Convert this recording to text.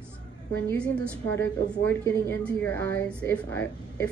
When using this product, avoid getting into your eyes. If